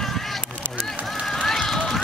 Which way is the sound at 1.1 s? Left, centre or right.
Centre.